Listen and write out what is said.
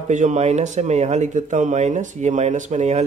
पे जो माइनस है मैं यहाँ लिख देता हूँ माइनस, ये माइनस मैंने यहाँ।